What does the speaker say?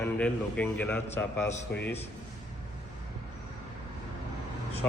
Handle, looking glass, চাপা switch.